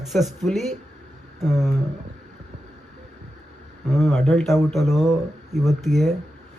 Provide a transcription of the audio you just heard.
Successfully adult ಆಗ್ಬಿಟ್ಟಲ್ಲೋ ಇವತ್ತಿಗೆ.